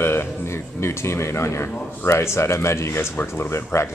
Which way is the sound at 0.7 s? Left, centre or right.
Left.